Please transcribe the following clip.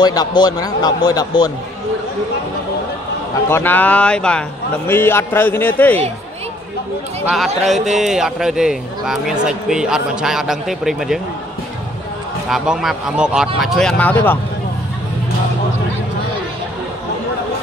14មកណា11 14បាទកនហើយបាទដមីអត់ត្រូវគ្នាទេបាទអត់ត្រូវទេអត់ត្រូវទេបាទមានសាច់ពីរអត់បញ្ឆាយអត់ដឹងទេប្រិយមិត្តយើងបាទបងមកអត់មកជួយអត់មកទេបង។